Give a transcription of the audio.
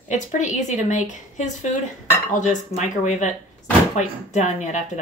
It's pretty easy to make his food. I'll just microwave it. It's not quite done yet after